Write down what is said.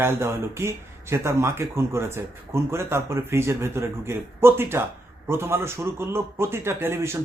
Trial দেওয়া হলো কি, সে তার মাকে খুন করেছে, খুন করে তারপরে ফ্রিজের ভেতরে ঢুকে প্রতিটা প্রথম আলো শুরু করলো, প্রতিটা টেলিভিশন।